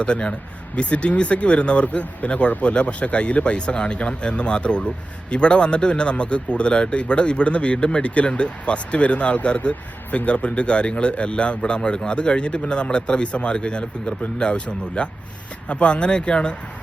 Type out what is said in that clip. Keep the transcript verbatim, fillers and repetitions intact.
തന്നെയാണ്. വിസിറ്റിംഗ് വിസയ്ക്ക് വരുന്നവർക്ക് പിന്നെ കുഴപ്പമില്ല. പക്ഷേ കയ്യിൽ പൈസ കാണിക്കണം എന്ന് മാത്രമേ ഉള്ളൂ. ഇവിടെ വന്നിട്ട് പിന്നെ നമുക്ക് കൂടുതലായിട്ട് ഇവിടെ ഇവിടുന്ന് വീണ്ടും മെഡിക്കലുണ്ട്. ഫസ്റ്റ് വരുന്ന ആൾക്കാർക്ക് ഫിംഗർ പ്രിൻറ്റ് കാര്യങ്ങൾ എല്ലാം ഇവിടെ നമ്മൾ എടുക്കണം. അത് കഴിഞ്ഞിട്ട് പിന്നെ നമ്മൾ എത്ര വിസ മാറിക്കഴിഞ്ഞാലും ഫിംഗർ പ്രിൻറ്റിന്റെ ആവശ്യമൊന്നുമില്ല. അപ്പോൾ അങ്ങനെയൊക്കെയാണ്.